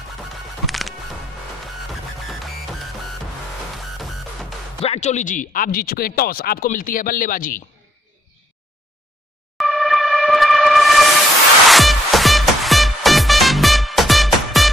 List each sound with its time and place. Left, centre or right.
0.7 s music: centre
4.0 s music: centre
4.8 s speech: left
9.6 s music: centre